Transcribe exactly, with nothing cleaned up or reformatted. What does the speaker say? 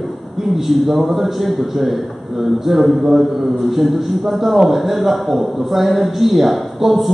quindici virgola uno per cento, cioè zero virgola centocinquantanove, nel rapporto fra energia consumata.